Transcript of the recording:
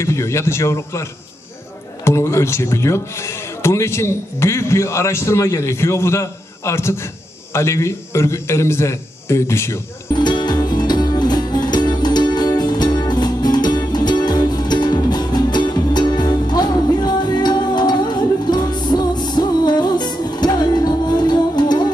Ya da jeologlar bunu ölçebiliyor. Bunun için büyük bir araştırma gerekiyor. Bu da artık Alevi örgütlerimize düşüyor. Ah yar yar, dost dost dost, yaylalar yar.